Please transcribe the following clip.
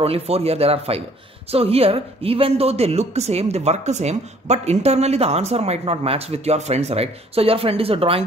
Only 4, here there are 5. So here, even though they look same, they work same, but internally the answer might not match with your friends, right? So your friend is drawing